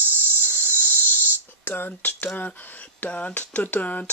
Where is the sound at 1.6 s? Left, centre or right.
Left.